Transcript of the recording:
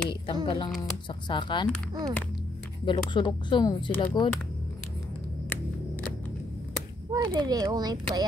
Tanggal ang saksakan. Galukso-lukso mo sila god. Why did they only play?